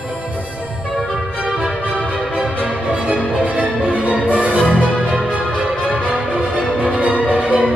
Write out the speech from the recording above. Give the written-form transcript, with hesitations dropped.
(no speech)